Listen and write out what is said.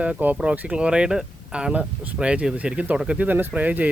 Copper oxychloride ആണ് spray ചെയ്തത്. ശരിക്കും തുടക്കത്തിൽ തന്നെ സ്പ്രേ